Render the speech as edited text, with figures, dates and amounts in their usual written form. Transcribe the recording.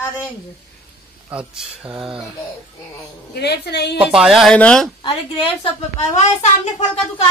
Orange. अच्छा, grapes नहीं है, पपाया है ना? अरे ग्रेप्स सब वहाँ सामने फल का दुकान।